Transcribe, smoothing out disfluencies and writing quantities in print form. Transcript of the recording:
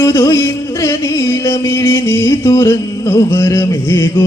ഇന്ദ്രനീലമിഴി നീ തുറന്നു വരമേകു.